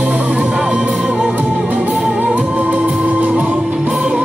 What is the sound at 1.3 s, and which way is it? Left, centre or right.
Music, right.